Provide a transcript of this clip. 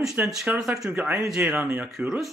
13'ten çıkarırsak çünkü aynı ceyranı yakıyoruz.